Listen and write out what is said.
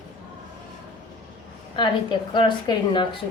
આ રીતે ક્રશ કરી નાખશું.